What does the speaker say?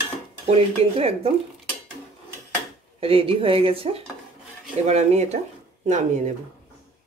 পনির কিন্তু একদম রেডি হয়ে গেছে। এবার আমি এটা নামিয়ে নেব।